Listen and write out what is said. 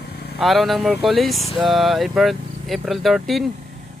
Araw ng Miyerkules, April 13.